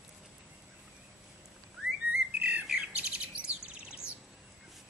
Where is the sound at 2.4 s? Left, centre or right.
Centre.